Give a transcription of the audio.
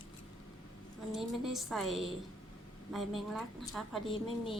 วันนี้ไม่ได้ใส่ ใบแมงลักนะคะ พอดีไม่มี